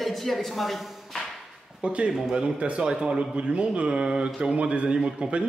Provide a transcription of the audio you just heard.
Tahiti avec son mari. Ok, bon bah donc ta sœur étant à l'autre bout du monde, t'as au moins des animaux de compagnie.